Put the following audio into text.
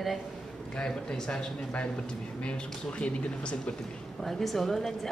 Rek. Gars yi ba tey saa su ne bàyyi bëtt bi, mais soo xëyee di gën a fësal bëtt bi. Waaw, gisoo loolu lañ si.